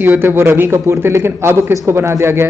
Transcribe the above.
थे वो रवि कपूर थे, लेकिन अब किसको बना दिया गया है?